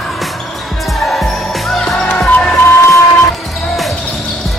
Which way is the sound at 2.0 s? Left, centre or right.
Left.